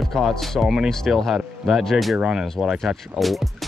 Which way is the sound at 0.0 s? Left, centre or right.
Centre.